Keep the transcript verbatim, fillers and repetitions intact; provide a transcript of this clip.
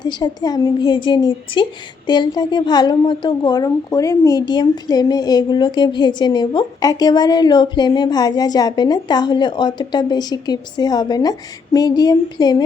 সাথে আমি ভেজে নিচ্ছি। তেলটাকে ভালো মতো গরম করে মিডিয়াম ফ্লেমে এগুলোকে ভেজে নেব। একেবারে লো ফ্লেমে ভাজা যাবে না, তাহলে অতটা বেশি ক্রিপসি হবে না। মিডিয়াম ফ্লেমে।